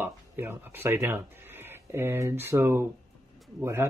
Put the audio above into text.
You know, upside down. And so what happened?